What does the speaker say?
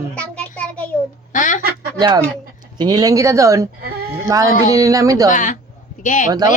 Tanggal talaga yun. Ha? Yan. Singilan kita doon. Mahal ang binili namin doon. Diba? Sige. 1,000.